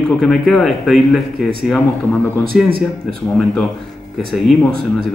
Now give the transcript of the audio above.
Lo único que me queda es pedirles que sigamos tomando conciencia de su momento, que seguimos en una situación.